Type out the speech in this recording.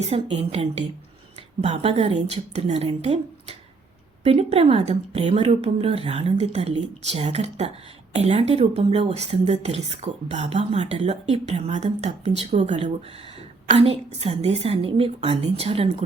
ఏంటంటే, బాబాగారు ఏం చెప్తున్నారంటే, పెను ప్రమాదం ప్రేమ రూపంలో రానుంది తల్లి, జాగ్రత్త. ఎలాంటి రూపంలో వస్తుందో తెలుసుకో. బాబా మాటల్లో ఈ ప్రమాదం తప్పించుకోగలవు అనే సందేశాన్ని మీకు అందించాలనుకుంటున్నాను.